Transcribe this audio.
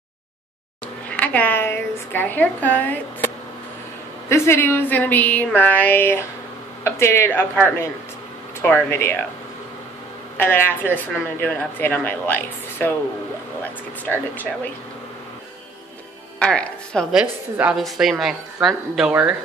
Hi guys, got a haircut. This video is going to be my updated apartment tour video. And then after this one, I'm going to do an update on my life. So let's get started, shall we? Alright, so this is obviously my front door.